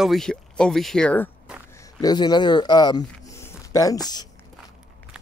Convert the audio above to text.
Over here, there's another bench.